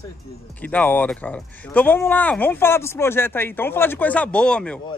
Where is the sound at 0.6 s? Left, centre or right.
Centre.